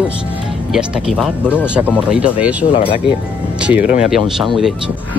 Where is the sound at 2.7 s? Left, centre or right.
Centre.